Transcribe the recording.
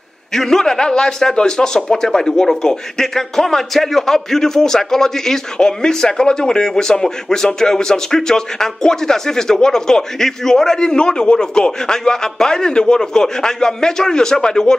You know that that lifestyle is not supported by the word of God. They can come and tell you how beautiful psychology is, or mix psychology with some scriptures and quote it as if it's the word of God. If you already know the word of God and you are abiding in the word of God and you are measuring yourself by the word